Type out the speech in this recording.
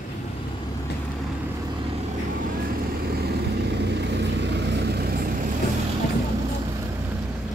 (no speech)